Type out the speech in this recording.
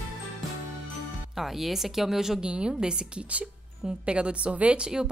Ó, e esse aqui é o meu joguinho desse kit, um pegador de sorvete e o